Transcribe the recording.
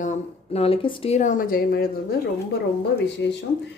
நாளைக்கு ஸ்ரீராம ஜெயம் எழுதுறது ரொம்ப ரொம்ப விசேஷம்.